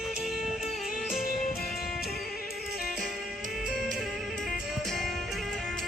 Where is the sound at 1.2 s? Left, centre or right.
Left.